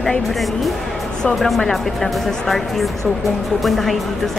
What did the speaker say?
Library. Sobrang malapit na to sa Starfield. So kung pupunta kayo dito sa